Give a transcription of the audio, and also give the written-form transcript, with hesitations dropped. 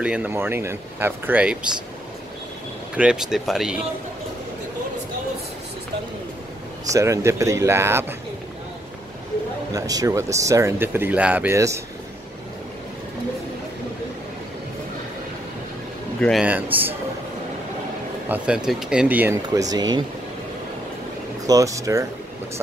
Early in the morning and have crepes. Crepes de Paris. Serendipity Lab. Not sure what the Serendipity Lab is. Grants. Authentic Indian cuisine. Closter. Looks